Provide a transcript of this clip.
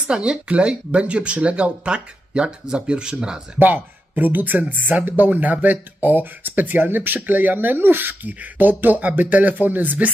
Stanie, klej będzie przylegał tak, jak za pierwszym razem. Ba, producent zadbał nawet o specjalne przyklejane nóżki, po to, aby telefony z